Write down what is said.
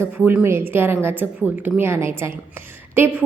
फूल मिळेल त्या रंगाचं फूल तुम्ही आणायचं आहे. ते फूल.